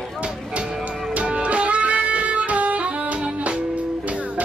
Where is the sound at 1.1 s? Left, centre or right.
Right.